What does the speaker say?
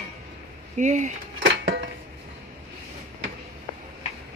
Yeah.